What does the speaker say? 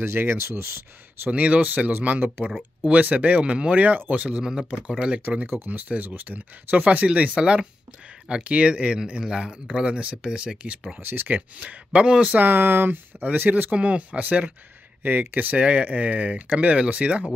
Les lleguen sus sonidos, se los mando por USB o memoria o se los mando por correo electrónico, como ustedes gusten. Son fáciles de instalar aquí en la Roland SPD-SX Pro. Así es que vamos a decirles cómo hacer que se cambie de velocidad.